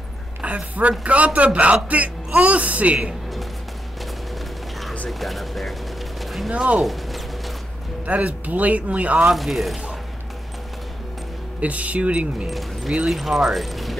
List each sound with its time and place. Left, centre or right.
0.4 s a man's voice: right
5.2 s speech: centre
6.2 s a sound: centre
8.1 s a man's voice: right
9.2 s speech: centre
11.6 s a man's voice: right
12.4 s speech: centre